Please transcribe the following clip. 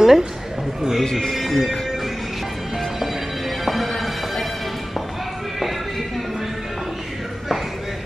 Roses. Yeah.